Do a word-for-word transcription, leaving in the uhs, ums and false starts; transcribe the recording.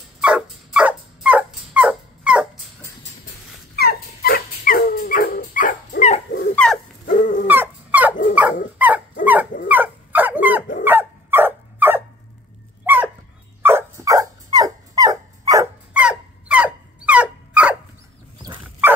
(no speech)